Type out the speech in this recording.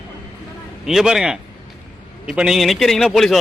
இங்க பாருங்க, இப்போ நீங்க நிக்கிறீங்களா போலீஸ்.